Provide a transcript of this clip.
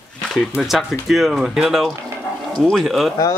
Thịt nó chắc thế kia mà. Nó đâu? Ui, ớt.